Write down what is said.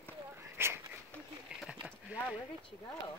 Yeah, where did she go?